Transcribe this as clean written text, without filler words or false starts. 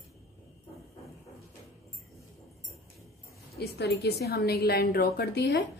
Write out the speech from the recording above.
इस तरीके से हमने एक लाइन ड्रॉ कर दी है।